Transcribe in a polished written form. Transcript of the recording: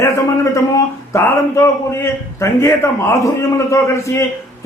సమన్వితము తాళంతో కూడి సంగీత మాధుర్యములతో కలిసి.